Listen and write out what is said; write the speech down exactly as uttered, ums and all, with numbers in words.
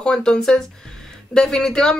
Entonces, definitivamente.